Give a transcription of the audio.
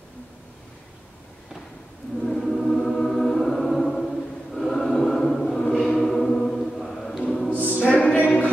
Standing.